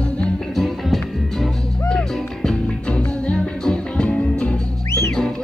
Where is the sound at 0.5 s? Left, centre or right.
Centre.